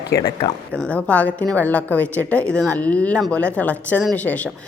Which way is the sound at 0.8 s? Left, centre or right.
Centre.